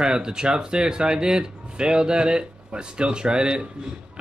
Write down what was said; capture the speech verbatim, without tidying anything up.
Try out the chopsticks I did, failed at it, but still tried it.